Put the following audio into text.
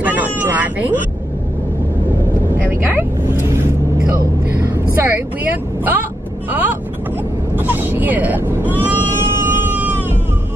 We're not driving. There we go. Cool. So we are, oh, shit.